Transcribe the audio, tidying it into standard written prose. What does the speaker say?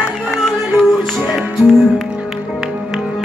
Spengono le luci e tu.